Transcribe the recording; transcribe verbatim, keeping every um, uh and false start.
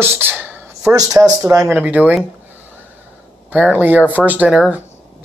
First, first test that I'm gonna be doing, apparently our first dinner.